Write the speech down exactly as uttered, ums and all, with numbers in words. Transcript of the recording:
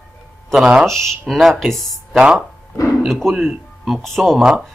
اثناش ناقص ستة الكل مقسومة.